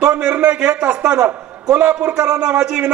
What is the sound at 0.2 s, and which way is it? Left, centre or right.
A man's voice, right.